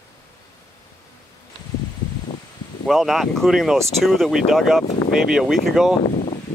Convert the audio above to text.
Well, not including those two that we dug up maybe a week ago,